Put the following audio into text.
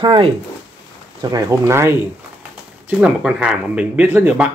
Hai cho ngày hôm nay chính là một con hàng mà mình biết rất nhiều bạn.